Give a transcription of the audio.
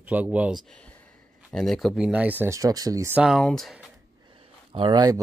Plugwelds, and they could be nice and structurally sound. All right, but